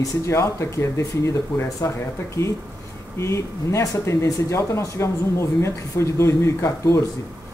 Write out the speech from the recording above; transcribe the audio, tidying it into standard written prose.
De alta, que é definida por essa reta aqui, e nessa tendência de alta nós tivemos um movimento que foi de 2014.